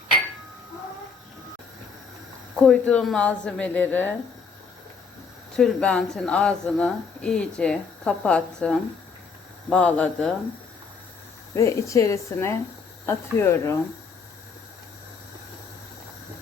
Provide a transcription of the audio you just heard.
Koyduğum malzemeleri tülbentin ağzını iyice kapattım, bağladım ve içerisine atıyorum.